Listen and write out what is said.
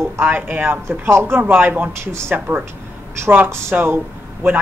They're probably going to arrive on two separate trucks. So when